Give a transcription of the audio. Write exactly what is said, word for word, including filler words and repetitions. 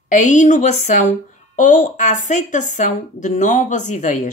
A inovação ou a aceitação de novas ideias.